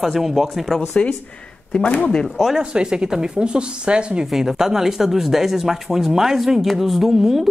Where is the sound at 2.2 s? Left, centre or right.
Centre.